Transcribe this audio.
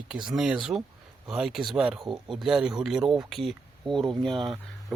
Знизу, гайки зверху для регулювання уровня.